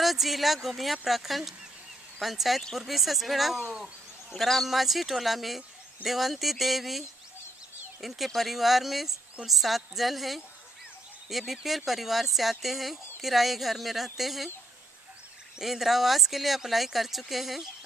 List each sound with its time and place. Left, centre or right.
0.0 s speech: centre
3.6 s speech: centre
4.3 s speech: centre
15.6 s speech: centre